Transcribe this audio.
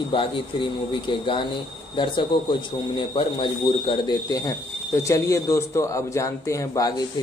बागी 3 मूवी के गाने दर्शकों को झूमने पर मजबूर कर देते हैं। तो चलिए दोस्तों, अब जानते हैं बागी 3।